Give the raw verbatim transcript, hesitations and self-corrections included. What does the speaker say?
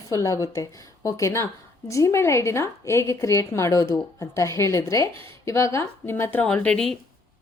Full ಆಗುತ್ತೆ, ಓಕೆನಾ? Gmail I ಡಿನ ಹೇಗೆ ಕ್ರಿಯೇಟ್ ಮಾಡೋದು ಅಂತ ಹೇಳಿದರೆ, ಇವಾಗ ನಿಮ್ಮ ಹತ್ರ ಆಲ್ರೆಡಿ.